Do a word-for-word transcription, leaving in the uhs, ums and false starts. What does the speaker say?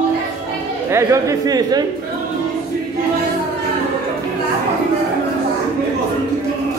É jogo difícil, hein?